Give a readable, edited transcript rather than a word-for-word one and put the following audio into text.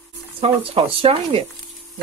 稍微炒香一点。